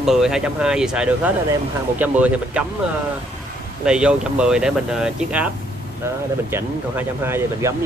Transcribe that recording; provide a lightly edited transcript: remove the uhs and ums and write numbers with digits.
220 gì xài được hết anh em. 110 thì mình cắm cái này vô 110 để mình chiết áp đó, để mình chỉnh, còn 220 thì mình gắm.